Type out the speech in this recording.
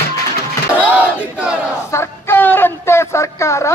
ಸರ್ಕಾರಂತೆ ಸರ್ಕಾರ.